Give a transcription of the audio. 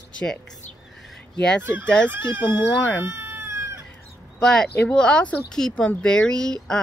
chicks. Yes, it does keep them warm, but it will also keep them very